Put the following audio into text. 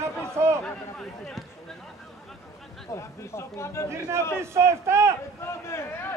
Πίσω! Γύρνα πίσω, 7!